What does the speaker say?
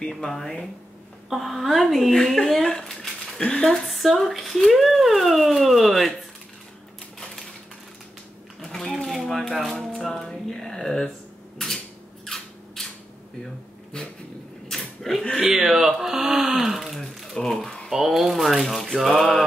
Be mine? Oh, honey, that's so cute. Will you be my Valentine? Yes. Love you. Thank you. Oh. Oh my god.